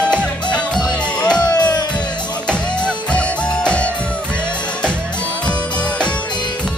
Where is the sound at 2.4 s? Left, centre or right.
Centre.